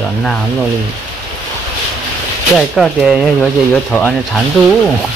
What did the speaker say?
Nào nó đi cái có thể有thọ ăn长度。